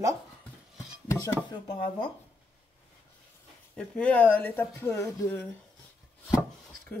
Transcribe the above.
Là, déjà fait auparavant. Et puis l'étape de ce que